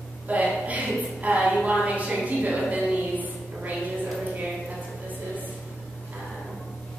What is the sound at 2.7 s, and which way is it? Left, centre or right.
Music, right.